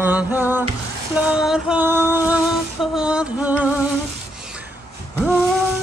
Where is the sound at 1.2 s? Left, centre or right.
Centre.